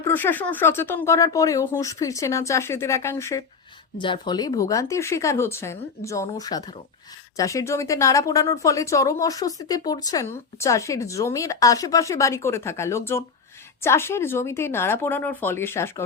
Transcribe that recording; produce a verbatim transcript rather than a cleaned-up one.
প্রশাসন সচেতন করার পরেও হুঁশ ফিরছে না চাষিদের একাংশের, যার ফলে ভোগান্তির শিকার হচ্ছেন জনসাধারণ। চাষের জমিতে নাড়া পোড়ানোর ফলে চরম অস্বস্তিতে পড়ছেন চাষের জমির আশেপাশে বাড়ি করে থাকা লোকজন। চাষের জমিতে নাড়া পোড়ানোর ফলে শ্বাসকষ্ট।